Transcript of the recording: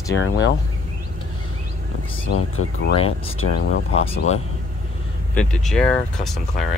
Steering wheel. Looks like a Grant steering wheel, possibly. Vintage Air, custom Claret.